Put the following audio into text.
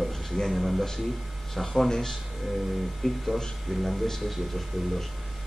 Se seguían llamando así, sajones, pictos, irlandeses y otros pueblos.